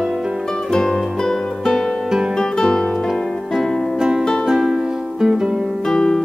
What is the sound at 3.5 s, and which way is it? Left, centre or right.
Music, centre.